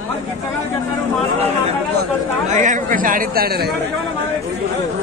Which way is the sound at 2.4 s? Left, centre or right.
Right.